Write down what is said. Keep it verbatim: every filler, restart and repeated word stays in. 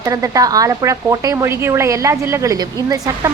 പത്തനംതിട്ട, ആലപ്പുഴ, കോട്ടയം ഒഴികെയുള്ള എല്ലാ ജില്ലകളിലും ഇന്ന് ശക്തമായ.